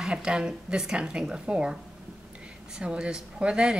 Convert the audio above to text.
I have done this kind of thing before. So we'll just pour that